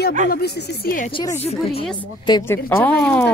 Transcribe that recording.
Jie abu labai susisieja. Čia yra žiburys. Taip. O.